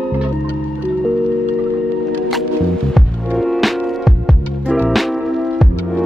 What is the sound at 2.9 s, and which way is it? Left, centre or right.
Music, centre.